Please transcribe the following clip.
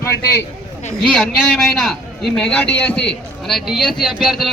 ఈ అన్యాయమైన ఈ మెగా డిఎస్సి మన డిఎస్సి అభ్యర్థులకు.